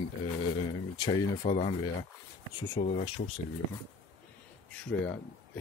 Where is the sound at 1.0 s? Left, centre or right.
Centre.